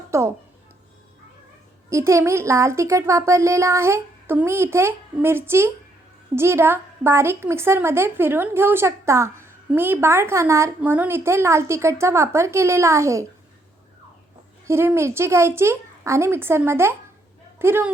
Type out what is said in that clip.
शकतो. इथे मी लाल तिखट वापरलेलं आहे. तुम्ही इथे मिरची, जिरं बारीक मिक्सरमध्ये फिरून घेऊ शकता. मी बाळ खाणार म्हणून इथे लाल तिखटचा वापर केलेला आहे. हिरवी मिरची घ्यायची आणि मिक्सरमध्ये फिरून.